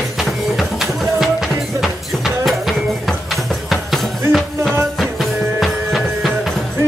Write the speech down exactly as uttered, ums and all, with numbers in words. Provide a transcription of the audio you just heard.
Uraho.